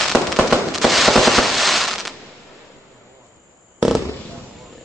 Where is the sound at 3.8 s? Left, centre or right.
Centre.